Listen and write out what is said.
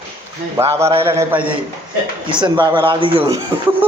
बाबा राहायला नाही पाहिजे, किसन बाबाला आधी घेऊन.